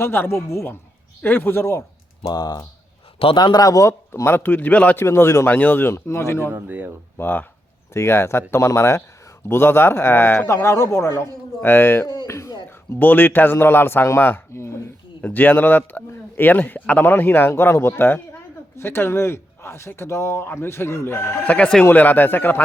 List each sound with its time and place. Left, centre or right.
0.0 s a man's voice: left
2.2 s speech: left
4.1 s speech: left
4.9 s a man's voice: left
5.5 s a man's voice: left
6.5 s speech: right
7.2 s a man's voice: left
12.0 s speech: left
13.0 s a man's voice: left
15.2 s a man's voice: left
21.4 s speech: centre